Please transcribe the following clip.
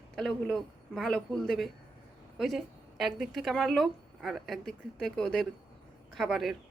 তাহলে ওগুলো ভালো ফুল দেবে। ওই যে একদিক থেকে আমার লোভ আর একদিক থেকে ওদের খাবারের।